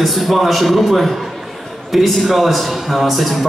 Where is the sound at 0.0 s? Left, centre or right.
Centre.